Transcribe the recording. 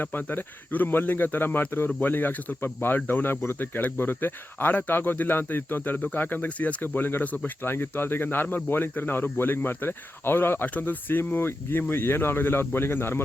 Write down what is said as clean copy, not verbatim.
ಏನಪ್ಪ ಅಂತಾರೆ, ಇವರು ಮಲ್ಲಿಂಗ ಥರ ಮಾಡ್ತಾರೆ. ಅವರು ಬೌಲಿಂಗ್ ಆಕ್ಷನ್ ಸ್ವಲ್ಪ ಬಾಲ್ ಡೌನ್ ಆಗಿ ಬರುತ್ತೆ, ಕೆಳಗೆ ಬರುತ್ತೆ, ಆಡೋಕ್ಕಾಗೋದಿಲ್ಲ ಅಂತ ಇತ್ತು ಅಂತ ಹೇಳ್ಬೇಕು. ಯಾಕಂದ್ರೆ CSK bowling ಆಡೋ ಸ್ವಲ್ಪ ಸ್ಟ್ರಾಂಗ್ ಇತ್ತು. ಆದರೆ ಈಗ ನಾರ್ಮಲ್ ಬೌಲಿಂಗ್ ಥರನೇ ಅವರು ಬೌಲಿಂಗ್ ಮಾಡ್ತಾರೆ. ಅವರು ಅಷ್ಟೊಂದು ಸೀಮು ಗೀಮು ಏನೂ ಆಗೋದಿಲ್ಲ, ಅವ್ರ ಬೌಲಿಂಗ್ ನಾರ್ಮಲ್.